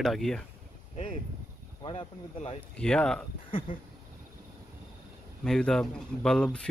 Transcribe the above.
आ गई है। Hey, what happened with the light? Yeah, maybe the bulb.